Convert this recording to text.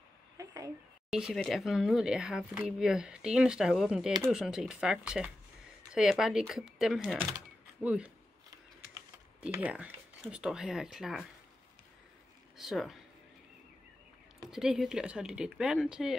Hej hej. Jeg ved, hvad det er for nogle nudler, jeg har, fordi det eneste, der har åbent, det er jo sådan set Fakta. Så jeg har bare lige købt dem her. Ui. De her, som står her er klar. Så det er hyggeligt, og så lidt vand til.